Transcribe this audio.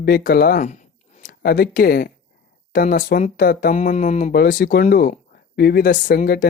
ಬೇಕಲ್ಲ, ಅದಕ್ಕೆ ತನ್ನ ಸ್ವಂತ ತಮ್ಮನನ್ನು ಬಳಸಿಕೊಂಡು ವಿವಿಧ ಸಂಘಟನೆ.